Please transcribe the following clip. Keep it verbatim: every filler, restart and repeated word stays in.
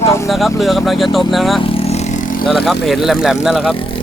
จมนะครับ เรือกำลังจะจมนะฮะ นั่นแหละครับ เห็นแหลมๆนั่นแหละครับ